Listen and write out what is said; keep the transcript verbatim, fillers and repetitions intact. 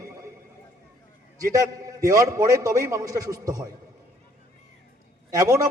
যেটা দেওয়ার পরে তবেই মানুষটা সুস্থ হয়। এমন।